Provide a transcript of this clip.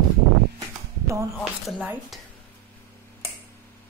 Turn off the light.